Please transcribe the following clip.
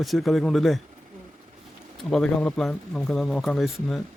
വെച്ച് കറിയൊക്കെ ഉണ്ടല്ലേ. അപ്പോൾ അതൊക്കെ നമ്മുടെ പ്ലാൻ. നമുക്കത് നോക്കാം ഗൈസ് ഇന്ന്.